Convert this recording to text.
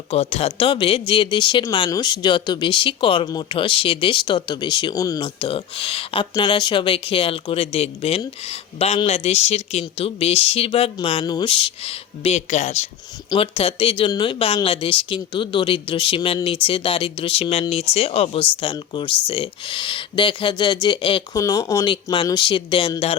কথা। তবে যে দেশের মানুষ যত বেশি কর্মঠ সে দেশ তত বেশি উন্নত। আপনারা সবাই খেয়াল করে দেখবেন, বাংলাদেশের কিন্তু বেশিরভাগ মানুষ বেকার, অর্থাৎ এই জন্যই বাংলাদেশ কিন্তু দরিদ্র সীমার নিচে, দারিদ্র সীমার নিচে অবস্থান করছে। দেখা যায় যে এখনও অনেক মানুষের দেন।